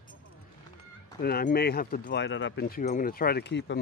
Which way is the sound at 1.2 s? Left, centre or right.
Centre.